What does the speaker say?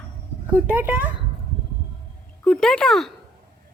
കുട്ടാട്ടാ, കുട്ടാട്ടാ.